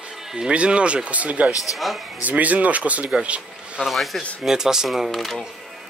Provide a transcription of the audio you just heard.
Вземи един нож, бе, какво са лигавиците? Вземи един нож, какво са лигавиците? Това на майките ли са? Не, това са на...